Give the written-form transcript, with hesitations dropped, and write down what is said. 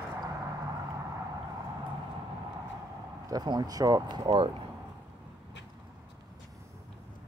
Definitely chalk art.